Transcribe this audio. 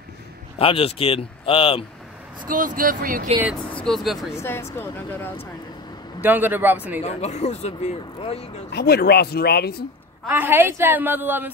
I'm just kidding. School's good for you, kids. School's good for you. Stay in school. Don't go to alternative. Don't go to Robinson either. Don't go to Severe. Well, you go. I went to Ross and Robinson. I hate that mother loving.